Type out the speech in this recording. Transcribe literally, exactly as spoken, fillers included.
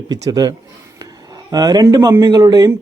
ഏൽപ്പിച്ചത്. ആ, രണ്ട് മമ്മികളുടെയും.